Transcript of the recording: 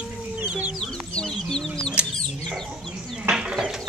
Oh my gosh, she's so cute.